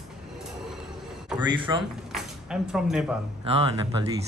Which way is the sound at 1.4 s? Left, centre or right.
Centre.